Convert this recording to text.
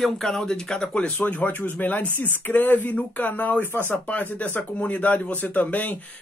É um canal dedicado a coleções de Hot Wheels Mainline. Se inscreve no canal e faça parte dessa comunidade você também.